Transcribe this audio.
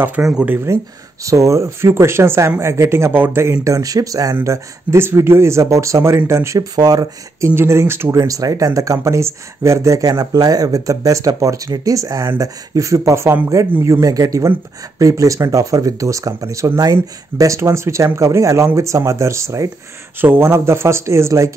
Afternoon, good evening. So a few questions I'm getting about the internships, and this video is about summer internship for engineering students, right? And the companies where they can apply with the best opportunities, and if you perform good, you may get even pre-placement offer with those companies. So 9 best ones which I'm covering along with some others, right? So one of the first is like